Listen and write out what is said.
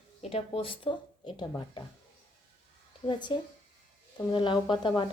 এটা পোস্ত, এটা বাটা, ঠিক আছে? তোমরা লাউ পাতা বাটা।